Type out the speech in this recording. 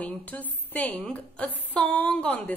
To sing a song on this.